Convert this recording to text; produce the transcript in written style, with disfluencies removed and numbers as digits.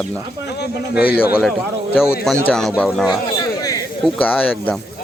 જોઈ low quality, 1495 ભાવ નવા, ફૂકા એકદમ.